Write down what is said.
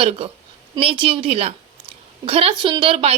ने जीव दिला. घरात सुंदर.